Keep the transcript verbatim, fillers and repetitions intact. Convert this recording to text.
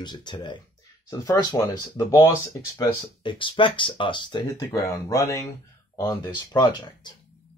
Use it today. So the first one is the boss expects, expects us to hit the ground running on this project.